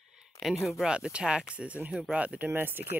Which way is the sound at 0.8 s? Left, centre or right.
Centre.